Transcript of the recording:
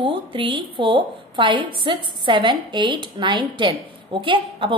3, 4, 5, 6, 7, 8, 9, 10. Okay, அப்போ.